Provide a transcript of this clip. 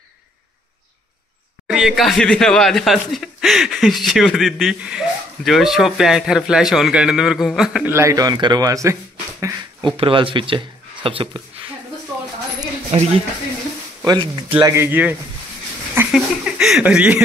ये काफी दिन बाद आज शिव दीदी जो शॉप पे आए, ठहर फ्लैश ऑन करने तो मेरे को लाइट ऑन करो वहां से, ऊपर वाला स्विच है सबसे ऊपर। और ये वो लगेगी वे। और ये।